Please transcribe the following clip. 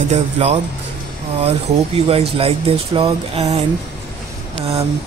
Another vlog, और hope you guys like this vlog and.